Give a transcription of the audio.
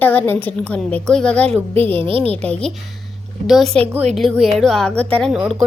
Hour ನೆನೆಸಿಟ್ಕೊಳ್ಬೇಕು. ಇವಾಗ ರುಬ್ಬಿದ್ದೀನಿ ನೀಟಾಗಿ. ದೋಸೆಗೂ ಇಡ್ಲಿಗೂ ಎರಡು ಆಗೋ ಥರ ನೋಡ್ಕೊಂಡು.